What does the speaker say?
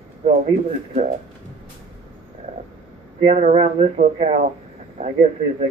Well, he was down around this locale. I guess he's a